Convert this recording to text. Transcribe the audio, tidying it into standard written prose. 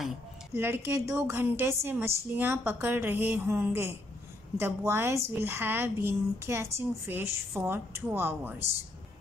लड़के 2 घंटे से मछलियाँ पकड़ रहे होंगे। The boys will have been catching fish for 2 hours.